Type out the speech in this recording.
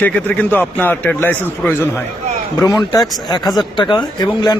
সেক্ষেত্রে কিন্তু আপনার ট্রেড লাইসেন্স প্রয়োজন হয়। ভ্রমণ ট্যাক্স 1000 টাকা এবং ল্যান্ড।